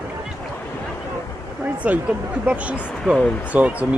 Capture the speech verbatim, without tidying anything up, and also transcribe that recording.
No i co? I to chyba wszystko, co, co mi